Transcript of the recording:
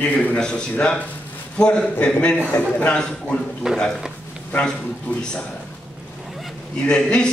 De una sociedad fuertemente transculturizada. Y desde